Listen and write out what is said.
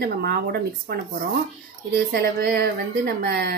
நம்ம மாவோட மிக்ஸ் பண்ண போகிறோம். இது சில பேர் வந்து நம்ம